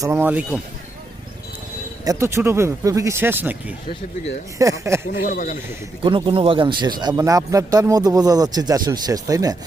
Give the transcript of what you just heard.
আসসালামু আলাইকুম। এত ছোট পেঁপে, পেঁপে কি শেষ নাকি? শেষের দিকে, কোনো কোনো বাগানে শেষের দিকে। কোনো কোনো বাগান শেষ, মানে আপনারটার মধ্যে বোঝা যাচ্ছে যে আসলে শেষ, তাই না?